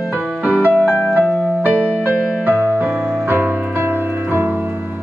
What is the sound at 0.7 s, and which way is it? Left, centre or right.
Music, left.